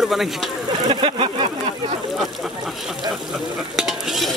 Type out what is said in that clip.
बनेंगे।